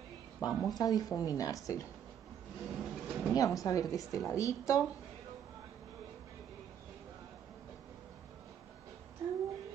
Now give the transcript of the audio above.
Vamos a difuminárselo. Y vamos a ver de este ladito.